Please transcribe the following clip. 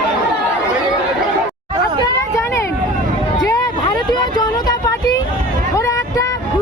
আপনারা জানেন যে ভারতীয় জনতা পার্টি ওরা একটা।